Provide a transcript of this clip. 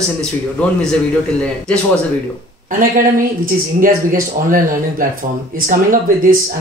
In this video, don't miss the video till the end. Just watch the video. Unacademy, which is India's biggest online learning platform, is coming up with this.